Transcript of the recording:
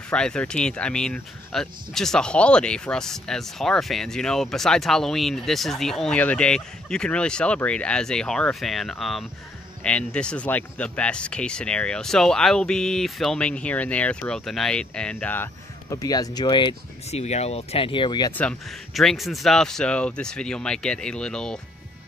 Friday the 13th. I mean, just a holiday for us as horror fans, you know. Besides Halloween, this is the only other day you can really celebrate as a horror fan. And this is like the best case scenario. So I will be filming here and there throughout the night, and hope you guys enjoy it. You see, we got our little tent here. We got some drinks and stuff, so this video might get a little